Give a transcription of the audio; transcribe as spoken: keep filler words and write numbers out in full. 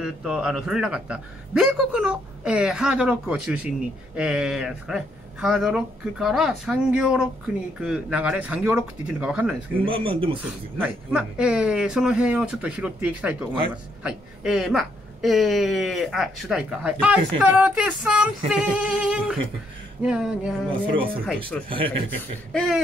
っとあの触れなかった、米国の、えーハードロックを中心に、えー、なんですかね、ハードロックから産業ロックに行く流れ、産業ロックって言ってるのか分かんないですけどね。まあまあ、でもそうですよね。はい。まあ、えーその辺をちょっと拾っていきたいと思います。はい。えー、まあ、えー、あ、主題歌。はい。I started something! にゃーにゃーにゃー。まあ、それはそれとして。はい、そうです。はい。え。